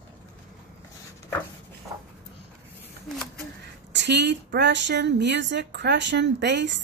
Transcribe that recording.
Teeth brushing, music crushing, bass.